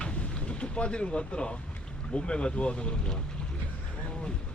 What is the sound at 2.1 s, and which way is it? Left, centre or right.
Speech, left.